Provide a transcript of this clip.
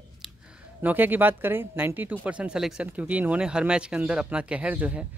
Nokia की बात करें 92% सिलेक्शन, क्योंकि इन्होंने हर मैच के अंदर अपना कहर जो है।